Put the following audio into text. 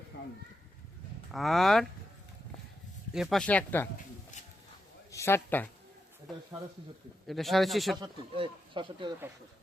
আর এ পাশে একটা 60টা। এটা 66.5। এটা 66.5। 67,500।